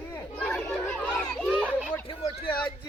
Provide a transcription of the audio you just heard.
अरे मोठी मोठी आजी.